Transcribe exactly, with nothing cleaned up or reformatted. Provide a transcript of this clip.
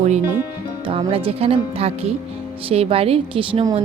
করিনি। তো আমরা যেখানে থাকি সেই বাড়ির কৃষ্ণ মন্দির।